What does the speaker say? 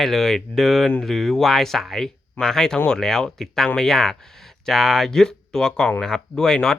เลยเดินหรือวายสายมาให้ทั้งหมดแล้วติดตั้งไม่ยาก จะยึดตัวกล่องนะครับด้วยน็อต